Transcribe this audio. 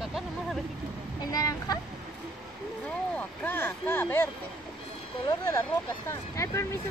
Acá nomás abejita. ¿El naranja? No, acá, acá, verde. Color de la roca está. Ay, permiso.